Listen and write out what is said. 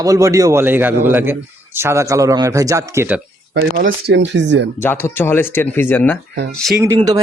Double বডিও বলে এই গাভিগুলাকে, সাদা কালো রঙের। ভাই জাত কি এটার? ভাই হলস্টেইন ফ্রিজিয়ান। জাত হচ্ছে হলস্টেইন ফ্রিজিয়ান না? হ্যাঁ। শিং টিং তো ভাই।